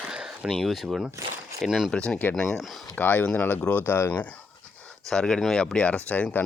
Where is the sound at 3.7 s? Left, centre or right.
Left.